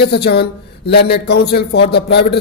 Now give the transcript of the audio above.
Sachan, Learned Counsel for the private.